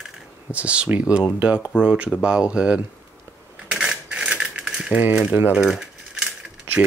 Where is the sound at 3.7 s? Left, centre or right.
Centre.